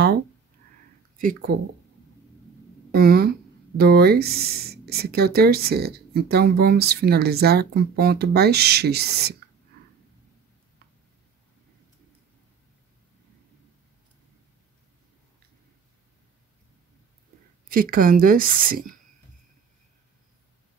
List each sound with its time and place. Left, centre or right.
1.1 s speech: right
2.9 s speech: right
17.6 s speech: right